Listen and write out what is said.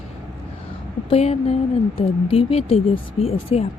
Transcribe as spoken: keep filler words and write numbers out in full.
उपनयनानंतर दिव्य तेजस्वी असे.